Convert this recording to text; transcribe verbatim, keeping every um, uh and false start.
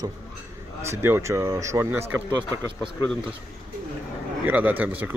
Įsidėjau čia šoninės keptos tokios paskrudintos. Yra dar ten visokių.